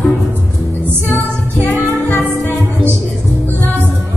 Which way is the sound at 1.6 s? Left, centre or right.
Left.